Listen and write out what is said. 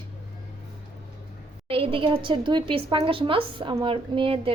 এইদিকে হচ্ছে 2 পিস পাঙ্গাস মাছ আমার মেয়েদের।